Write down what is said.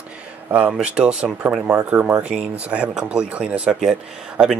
There's still some permanent marker markings. I haven't completely cleaned this up yet. I've been